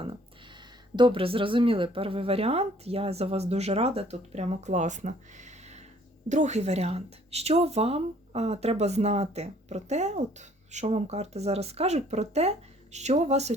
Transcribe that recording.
Добре, зрозуміли перший варіант. Я за вас дуже рада, тут прямо класно. Другий варіант. Що вам треба знати про те, от, що вам карти зараз скажуть, про те, що вас